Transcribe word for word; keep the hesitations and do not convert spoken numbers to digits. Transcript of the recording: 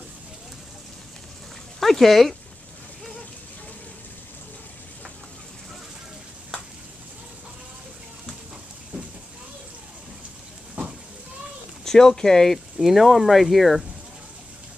Hi, Kate. Chill, Kate. You know I'm right here.